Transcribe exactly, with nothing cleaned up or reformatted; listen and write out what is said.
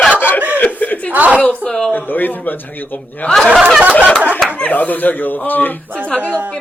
진짜 자격 없어요. 너희들만 자격 없냐? 나도 자격 없지. 어, 지금 자격 없기로.